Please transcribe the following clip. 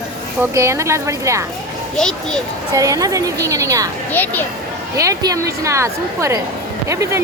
Okay, எந்த class படிக்கிற? 8th. சரி, என்ன செஞ்சுருக்கீங்க நீங்கள்? ஏடிஎம். ஏடிஎம் மிஷினா? சூப்பர். எப்படி?